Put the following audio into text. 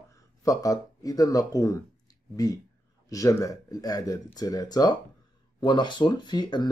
فقط. إذا نقوم بجمع الأعداد الثلاثة ونحصل في.